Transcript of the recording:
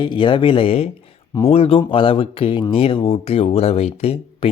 இரவிலேயே மூழ்கும் அளவுக்கு நீர் ஊற்றி ஊற வைத்து.